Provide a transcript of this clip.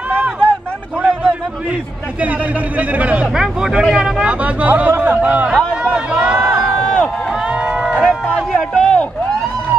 Ma'am इधर, ma'am थोड़ा इधर, मैम प्लीज इधर इधर इधर इधर इधर खड़ा। मैम फोटो नहीं आ रहा मैम। बस बस बस बस बस। अरे पाजी हटो।